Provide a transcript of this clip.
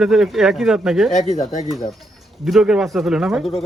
একই জাত নাকি? একই জাত, একই জাত। দুটোকের বাচ্চা ছিল না ভাই? দুটো।